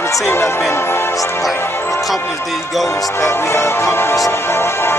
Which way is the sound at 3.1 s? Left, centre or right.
Left.